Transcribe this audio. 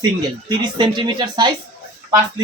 Single 30 centimetre size, 5।